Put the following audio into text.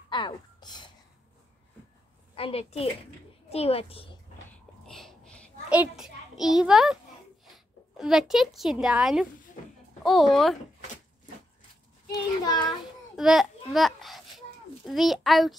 Out. And the see what it's either the kitchen done or the out.